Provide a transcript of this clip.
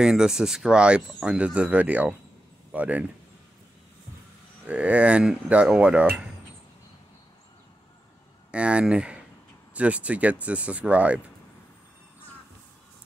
The subscribe under the video button in that order, and just to get to subscribe.